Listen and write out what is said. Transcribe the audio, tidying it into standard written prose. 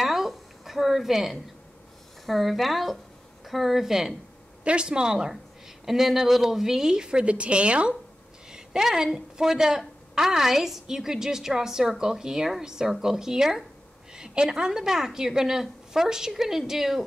Out, curve in, curve out, curve in. They're smaller. And then a little V for the tail. Then for the eyes, you could just draw a circle here, circle here. And on the back, first you're gonna do